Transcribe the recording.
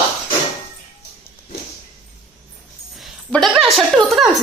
బుడ్డబ్బే shirt ఉతకాల్సి.